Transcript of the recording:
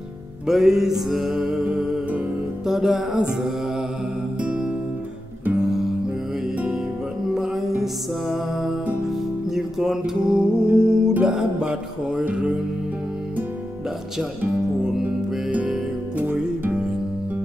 Bây giờ ta đã già mà người vẫn mãi xa, như con thú đã bạt khỏi rừng, đã chạy cuồng về cuối biển.